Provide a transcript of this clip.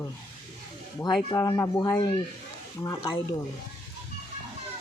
Buhay pa na buhay, mga ka-idol.